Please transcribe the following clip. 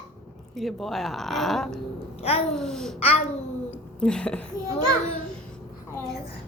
이게 뭐야? 앙, 앙.